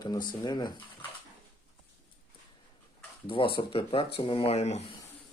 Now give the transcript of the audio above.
Насінини. Два сорти перцю ми маємо.